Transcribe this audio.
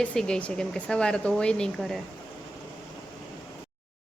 બેસી ગઈ છે, કેમ કે સવારે તો હોય નહીં ઘરે.